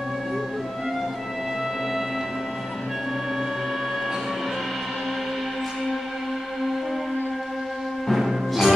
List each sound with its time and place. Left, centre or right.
8.1 s music: centre